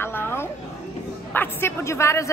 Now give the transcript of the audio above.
Salão. Participo de várias